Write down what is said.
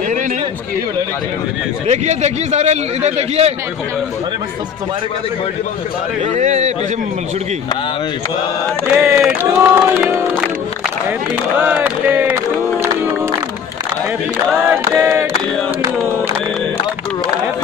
देखिए देखिए सारे इधर देखिए। अरे बस तुम्हारे बाद एक बर्थडे पीछे छुड़की। Birthday to you, happy birthday to you, happy birthday to you.